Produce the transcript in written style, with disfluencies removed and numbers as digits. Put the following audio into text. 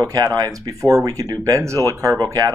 Carbocations before we can do benzylic carbocations.